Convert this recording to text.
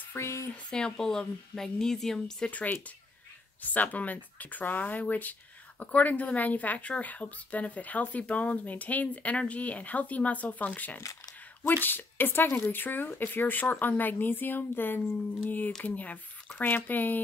Free sample of magnesium citrate supplements to try, which according to the manufacturer helps benefit healthy bones, maintains energy, and healthy muscle function. Which is technically true. If you're short on magnesium, then you can have cramping.